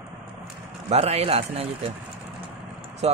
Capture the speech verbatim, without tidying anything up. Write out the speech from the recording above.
Barai lah senang cerita. So.